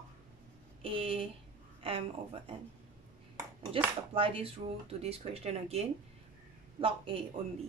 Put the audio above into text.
A m over n. And just apply this rule to this question again, log A only.